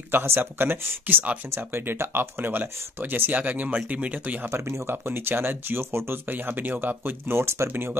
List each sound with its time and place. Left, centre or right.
0.1 s speech: right
1.5 s speech: right
4.5 s speech: right
6.3 s speech: right
7.7 s speech: right